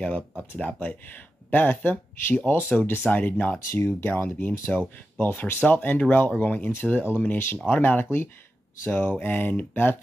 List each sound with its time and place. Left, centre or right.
0.4 s speech: centre
3.5 s speech: left
4.1 s speech: left